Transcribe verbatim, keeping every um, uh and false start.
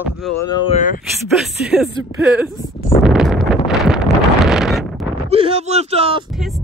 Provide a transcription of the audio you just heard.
In the middle of nowhere, because Bestie has to piss. We have liftoff. Piss.